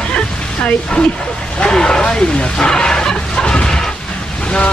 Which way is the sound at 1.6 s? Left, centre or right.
Left.